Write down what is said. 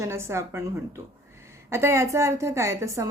असं आपण म्हणतो. आता याचा अर्थ काय, तर